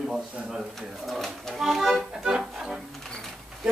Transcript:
You might stand over here.